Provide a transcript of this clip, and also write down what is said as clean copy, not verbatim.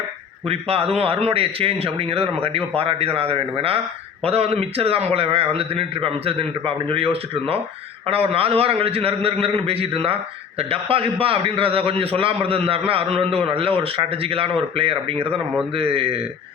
குறிப்பாக அதுவும் அருணுடைய சேஞ்ச் அப்படிங்கிறத நம்ம கண்டிப்பாக பாராட்டி தான் ஆக வேண்டும். ஏன்னா மொதல் வந்து மிச்சர் தான் போல வந்து தின்னுட்டு இருப்பான், மிச்சர் தின்னுட்டு இருப்பான் அப்படின்னு சொல்லி யோசிச்சுட்டு இருந்தோம். ஆனால் ஒரு 4 வாரம் கழிச்சு நறுக்கு நறுக்கு நறுக்குன்னு பேசிகிட்டு இருந்தான். இந்த டப்பா கிப்பா அப்படின்றத கொஞ்சம் சொல்லாமல் இருந்திருந்தாருன்னா அருண் வந்து ஒரு நல்ல ஒரு ஸ்ட்ராட்டஜிக்கலான ஒரு பிளேயர் அப்படிங்கிறத நம்ம வந்து.